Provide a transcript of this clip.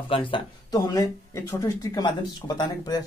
अफगानिस्तान। तो हमने एक छोटे ट्रिक के माध्यम से इसको बताने का प्रयास।